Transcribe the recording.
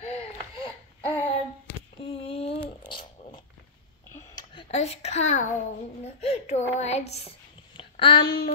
It's cold doors.